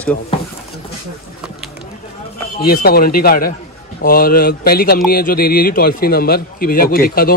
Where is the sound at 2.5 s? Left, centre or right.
Left.